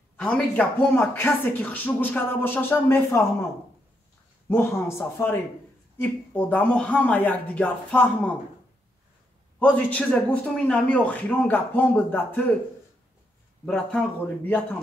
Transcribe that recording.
Ҳамин гапҳома касе ки хушрӯ гӯш карда бошаша мефаҳмам. Мо ҳамсафарем, и одамо ҳама якдигар фаҳманд. Ҳозир чизе гуфтум, ин ҳами охирон гапҳом буд да ту, братан, ғолибиятам.